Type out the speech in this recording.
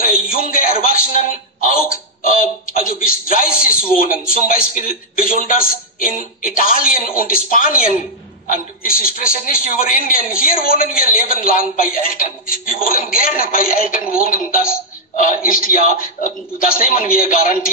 Junge Erwachsenen auch also bis 30 wohnen, zum Beispiel besonders in Italien und Spanien. Und ich spreche nicht über Indien, hier wohnen wir Leben lang bei Eltern. Wir wollen gerne bei Eltern wohnen, das ist ja, das nehmen wir garantiert.